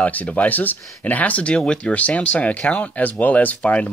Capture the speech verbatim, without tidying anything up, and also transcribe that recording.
Galaxy devices, and it has to deal with your Samsung account as well as Find